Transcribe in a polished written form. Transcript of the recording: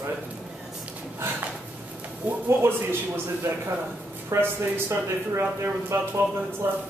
Right? Yes. What was the issue? Was it that kind of press they threw out there with about 12 minutes left?